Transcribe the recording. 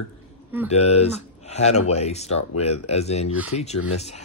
Does Hadaway start with, as in your teacher, Miss